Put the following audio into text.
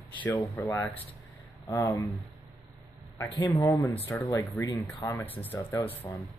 Chill, relaxed. I came home and started like reading comics and stuff. That was fun.